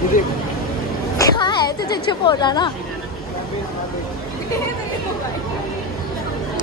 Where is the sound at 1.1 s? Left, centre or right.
Centre.